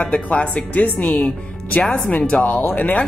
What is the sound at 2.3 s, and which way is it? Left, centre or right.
Speech, left.